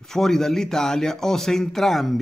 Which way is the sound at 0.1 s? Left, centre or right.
Centre.